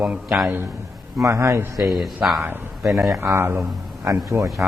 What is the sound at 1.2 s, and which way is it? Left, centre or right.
Speech, right.